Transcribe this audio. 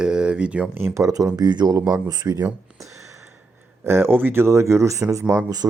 videom. İmparatorun Büyücüoğlu Magnus videom. O videoda da görürsünüz Magnus'u.